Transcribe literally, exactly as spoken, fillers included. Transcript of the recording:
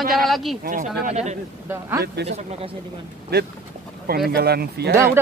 Wawancara lagi. Tenang aja. Udah. Hah? Besok lokasinya di mana? Dit, peninggalan via. Udah, udah.